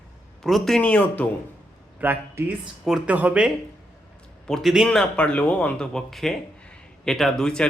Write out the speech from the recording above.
প্রতিনিয়ত প্র্যাকটিস করতে হবে। প্রতিদিন না পারলেও অন্ততপক্ষে এটা 2-4।